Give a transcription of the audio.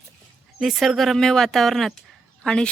निसर्गरम्य वातावरणात आणि.